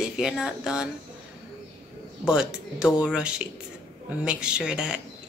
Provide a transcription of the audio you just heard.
If you're not done, but don't rush it. Make sure that